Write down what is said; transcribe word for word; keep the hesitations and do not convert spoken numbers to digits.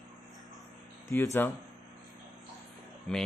第二章，美。